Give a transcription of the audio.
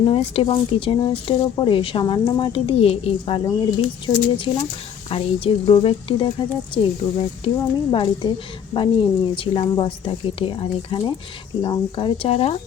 West এবং kitchen ওয়েস্টের ওপরে সামান্য মাটি দিয়ে এই পালংয়ের বীজ ছড়িয়েছিলাম। আর এই যে গ্রো ব্যাগটি দেখা যাচ্ছে, এই গ্রো ব্যাগটিও আমি বাড়িতে বানিয়ে নিয়েছিলাম বস্তা কেটে। আর এখানে লঙ্কার চারা।